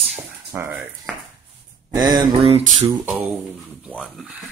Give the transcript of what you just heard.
All right. And room 201.